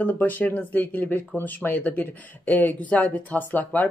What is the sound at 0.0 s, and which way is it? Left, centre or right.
Speech, left.